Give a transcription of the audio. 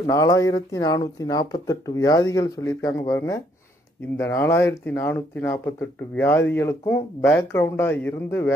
4448 வியாதிகள் சொல்லியிருக்காங்க பாருங்கள். இந்த 4448 வியாதிகளுக்கும் பேக்ரவுண்டாக இருந்து.